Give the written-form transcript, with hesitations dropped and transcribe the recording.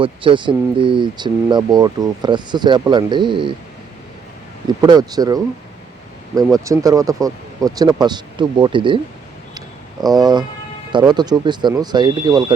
వచ్చేసింది చిన్న boat, fresh చేపలండి. ఇప్పుడే వచ్చారు. మేము వచ్చిన తర్వాత వచ్చిన ఫస్ట్ బోట్ ఇది. తర్వాత చూపిస్తాను. సైడ్కి వాళ్ళు.